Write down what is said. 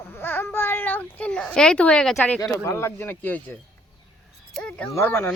ভালো লাগছে না। এই তো হয়ে গেছে, আর একটু। কেন ভালো লাগছে না? কি হয়েছে? নড়বা না।